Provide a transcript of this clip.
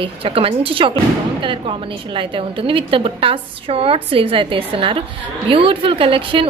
చక్క మంచి chocolate brown colour కాంబినేషన్లో అయితే ఉంటుంది. With buttas short sleeves అయితే ఇస్తున్నారు. Beautiful collection.